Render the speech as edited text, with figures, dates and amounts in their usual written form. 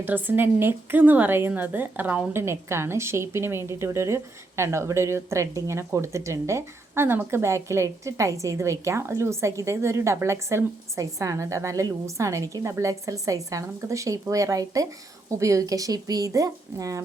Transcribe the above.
ഡ്രസ്സിന്റെ നെക്ക് എന്ന് പറയുന്നത് റൗണ്ട് നെക്കാണ്. ഷേപ്പിന് വേണ്ടിയിട്ട് ഇവിടെ ഒരു കണ്ടോ, ഇവിടെ ഒരു ത്രെഡ് ഇങ്ങനെ കൊടുത്തിട്ടുണ്ട്. അത് നമുക്ക് ബാക്കിലായിട്ട് ടൈ ചെയ്ത് വെക്കാം. അത് ലൂസാക്കി, ഇതൊരു XXL സൈസാണ്. നല്ല ലൂസാണ് എനിക്ക്. XXL സൈസാണ്. നമുക്കത് ഷേപ്പ് വെയറായിട്ട് ഉപയോഗിക്കാം. ഷേപ്പ് ചെയ്ത്.